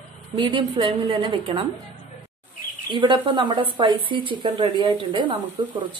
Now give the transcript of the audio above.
Medium ഫ്ലെയിമിൽ തന്നെ വെക്കണം. ഇവിടെ ഇപ്പം നമ്മുടെ spicy chicken ready ആയിട്ടുണ്ട്. നമുക്ക് കുറച്ച്